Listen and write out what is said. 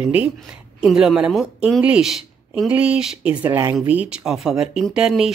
అండి. ఇందులో మనము English is the language of our international.